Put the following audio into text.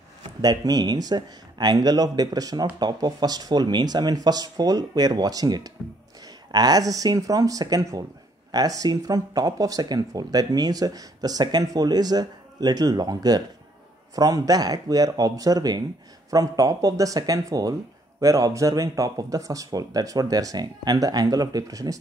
That means angle of depression of top of first pole means, I mean first pole we are watching it as seen from second pole, as seen from top of second pole. That means the second pole is a little longer. From that we are observing from top of the second pole, we are observing top of the first pole. That's what they are saying. And the angle of depression is